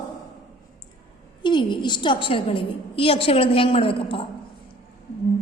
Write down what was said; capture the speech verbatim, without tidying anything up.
ಇವಿವೆ ಇಷ್ಟು ಅಕ್ಷರಗಳಿವೆ. ಈ ಅಕ್ಷರಗಳನ್ನು ಹೆಂಗೆ ಮಾಡಬೇಕಪ್ಪ?